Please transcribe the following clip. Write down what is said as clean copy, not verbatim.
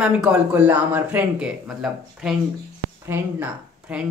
আমি কল করলাম আমার ফ্রেন্ডকে, মতলব ফ্রেন্ড না, ফ্রেন্ড।